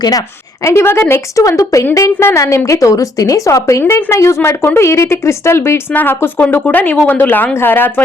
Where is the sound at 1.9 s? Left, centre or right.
Left.